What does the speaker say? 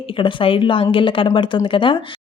ఇక్కడ సైడ్లో అంగిళ్ళ కనబడుతుంది కదా.